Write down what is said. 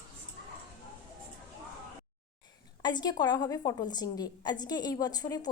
আজকে করা হবে পটল চিংড়ি। আজকে এই বছরে।